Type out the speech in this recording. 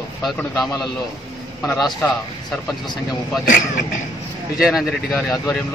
11 గ్రామాలలో మన రాష్ట్ర సర్పంచ్ల సంఘం ఉపాధ్యక్షుడు విజయానంద రెడ్డి గారి ఆధ్వర్యంలో.